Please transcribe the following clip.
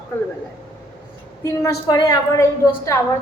সকালবেলায়। 3 মাস পরে আবার এই ডোজটা আবার।